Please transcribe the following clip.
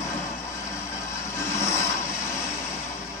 (no speech)